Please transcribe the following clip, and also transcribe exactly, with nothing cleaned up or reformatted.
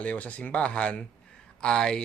Sa simbahan ay.